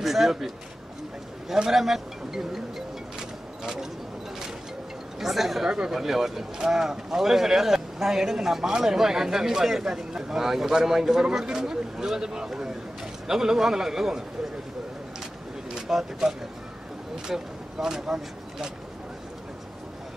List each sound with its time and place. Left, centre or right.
0.0 s a man's voice: centre
1.7 s speech: centre
3.2 s vehicle: centre
5.2 s speech: centre
5.7 s speech: centre
5.9 s speech: centre
15.9 s speech: centre